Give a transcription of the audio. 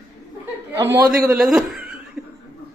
अब मोदी को तो ले दो।